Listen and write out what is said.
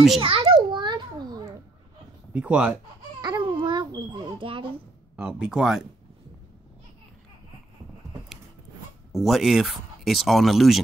I don't want you. Be quiet. I don't want you, Daddy. Oh, be quiet. What if it's all an illusion?